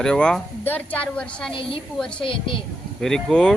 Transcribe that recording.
अरे वा. दर 4 वर्षाने लीप वर्ष येते. Very good.